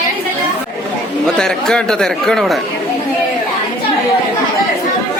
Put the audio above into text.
അപ്പൊ തിരക്കാട്ടോ, തിരക്കാണ് ഇവിടെ.